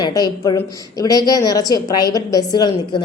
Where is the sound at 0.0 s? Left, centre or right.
Centre.